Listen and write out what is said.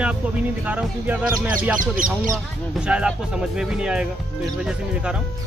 मैं आपको अभी नहीं दिखा रहा हूँ क्योंकि अगर मैं अभी आपको दिखाऊंगा तो शायद आपको समझ में भी नहीं आएगा, तो इस वजह से नहीं दिखा रहा हूँ।